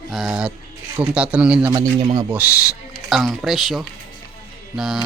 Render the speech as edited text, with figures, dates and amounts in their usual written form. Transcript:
At kung tatanungin naman ninyo mga boss ang presyo na.